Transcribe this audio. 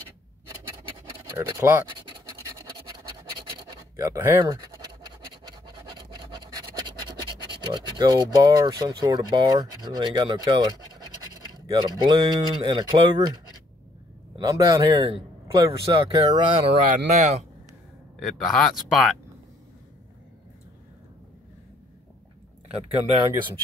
There's the clock. Got the hammer. Like a gold bar, some sort of bar. Really ain't got no color. Got a balloon and a clover. And I'm down here in Clover, South Carolina right now at the hot spot. Have to come down and get some